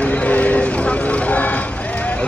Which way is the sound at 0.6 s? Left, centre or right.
Left.